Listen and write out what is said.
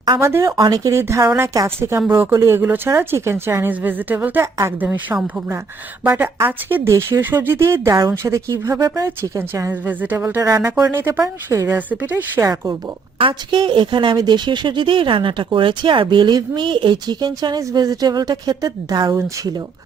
আমাদের অনেকেরই ধারণা ক্যাপসিকাম, ব্রোকলি এগুলো ছাড়া চিকেন চাইনিজ ভেজিটেবলটা একদমই সম্ভব না। বাট আজকে দেশীয় সবজি দিয়ে দারুণ সাথে কিভাবে আপনারা চিকেন চাইনিজ ভেজিটেবলটা রান্না করে নিতে পারেন সেই রেসিপিটা শেয়ার করব। আজকে এখানে আমি দেশীয় সবজি দিয়ে রান্নাটা করেছি, আর বিলিভ মি, এই চিকেন চাইনিজ ভেজিটেবলটা খেতে দারুণ ছিল।